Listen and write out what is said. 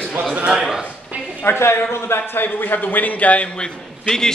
What's the name? Okay, over on the back table we have the winning game with Big.